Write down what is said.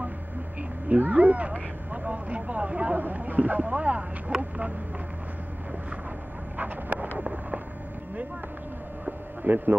Zouk. Maintenant.